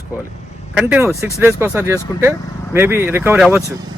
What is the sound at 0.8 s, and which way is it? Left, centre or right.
Speech, centre.